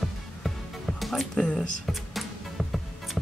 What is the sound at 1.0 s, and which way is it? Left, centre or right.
Music, centre.